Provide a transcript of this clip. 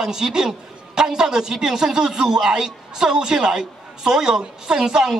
疾病、肝脏的疾病，甚至乳癌、摄护腺癌，所有肾脏。